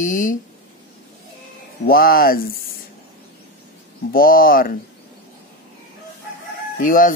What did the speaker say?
Was born. He was